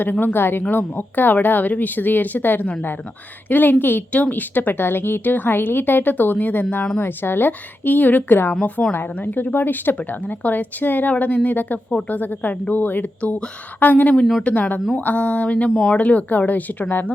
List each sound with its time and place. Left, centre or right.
0.0 s a woman's voice: left
14.4 s speech: left